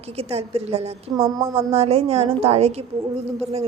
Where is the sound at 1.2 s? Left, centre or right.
Centre.